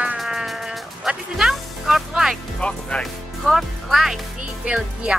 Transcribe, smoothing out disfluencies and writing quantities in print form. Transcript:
What is the name? Kortrijk. Kortrijk. Kortrijk di Belgia.